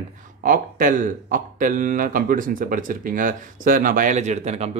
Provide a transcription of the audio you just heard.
ஆக்டல்னா computer சயின்ஸை படிச்சிருப்பீங்க. Sir நான் பயாலஜி எடுத்தேன், கம்ப்யூட்டர்.